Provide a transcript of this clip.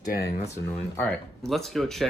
Dang, that's annoying. All right, let's go check.